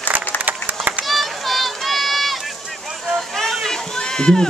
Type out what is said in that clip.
The